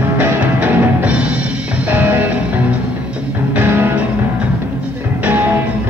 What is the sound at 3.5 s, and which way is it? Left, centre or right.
Music, right.